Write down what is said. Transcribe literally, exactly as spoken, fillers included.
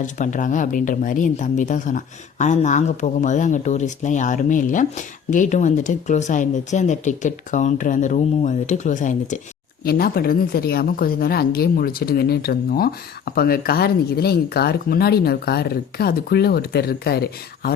பண்ணுறாங்க அப்படின்ற மாதிரி என் தம்பி தான் சொன்னான். ஆனால் நாங்கள் போகும்போது அங்கே டூரிஸ்ட்லாம் யாருமே இல்லை. கேட்டும் வந்துட்டு க்ளோஸ் ஆயிருந்துச்சு. அந்த டிக்கெட் கவுண்டர், அந்த ரூமும் வந்துட்டு க்ளோஸ் ஆயிருந்துச்சு. என்ன பண்ணுறதுன்னு தெரியாமல் கொஞ்ச நேரம் அங்கேயே முழிச்சிட்டு நின்றுட்டு இருந்தோம். அப்போ அங்கே கார் நிற்கிதுல, எங்கள் காருக்கு முன்னாடி இன்னொரு கார் இருக்குது. அதுக்குள்ளே ஒருத்தர் இருக்கார். அவர்.